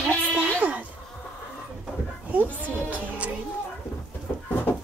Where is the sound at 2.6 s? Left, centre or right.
Right.